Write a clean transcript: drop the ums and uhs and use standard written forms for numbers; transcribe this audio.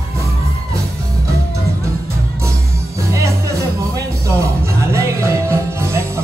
Este es el momento alegre.